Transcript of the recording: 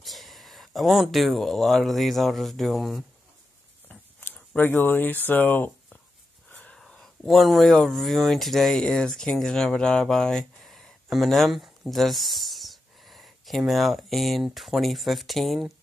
I won't do a lot of these, I'll just do them regularly. So, one we are reviewing today is Kings Never Die by Eminem. This came out in 2015.